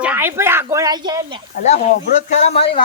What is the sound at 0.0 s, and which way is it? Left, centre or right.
Speech, centre.